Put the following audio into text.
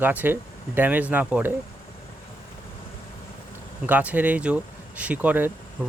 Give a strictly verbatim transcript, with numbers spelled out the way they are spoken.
গাছে ড্যামেজ না পড়ে। গাছের এই যে শিকড়ের।